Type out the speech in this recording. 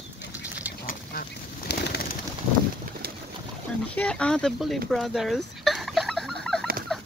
And here are the Bully Brothers.